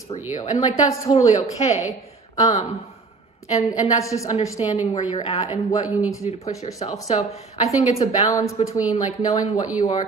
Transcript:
For you. And like, that's totally okay. And that's just understanding where you're at and what you need to do to push yourself. So I think it's a balance between like knowing what you are